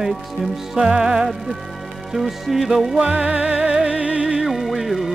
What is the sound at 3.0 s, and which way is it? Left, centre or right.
Music, right.